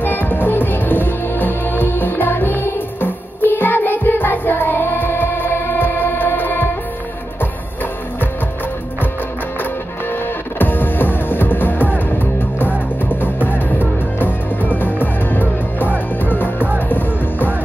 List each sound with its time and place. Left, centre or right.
0.0 s music: left
10.6 s music: left